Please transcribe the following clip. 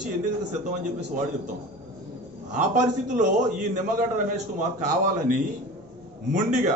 ఎన్నికలకు సిద్ధం అని చెప్పేసి వాడు చెప్తాం. ఆ పరిస్థితిలో ఈ నిమ్మగడ్డ రమేష్ కుమార్ కావాలని మొండిగా.